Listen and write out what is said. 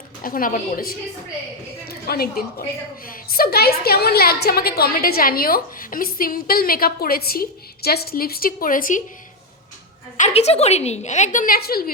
এখন আবার পরেছি অনেকদিন পর। সো গাইস, কেমন লাগছে আমাকে কমেন্টে জানিও। আমি সিম্পল মেকআপ করেছি, জাস্ট লিপস্টিক পরেছি, আর কিছু করিনি। আমি একদম ন্যাচারাল।